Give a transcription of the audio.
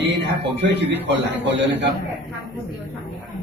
นี้นะครับผมช่วยชีวิตคนหลายคนแล้วนะครับ